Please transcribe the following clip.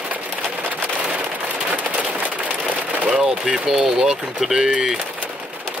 Well, people, welcome to day